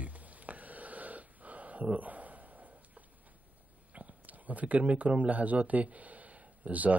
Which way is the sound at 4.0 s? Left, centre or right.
Right.